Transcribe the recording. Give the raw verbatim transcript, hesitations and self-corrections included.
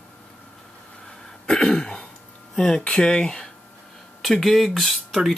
Okay, two gigs, thirty.